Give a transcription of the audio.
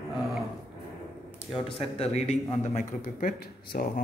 You have to set the reading on the micropipette. So